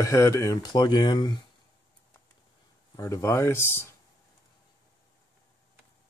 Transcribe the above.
Ahead and plug in our device.